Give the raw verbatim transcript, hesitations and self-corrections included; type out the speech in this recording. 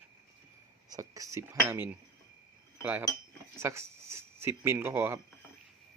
สักสิบห้ามิล ก็ได้ครับ สัก สิบมิลก็พอครับ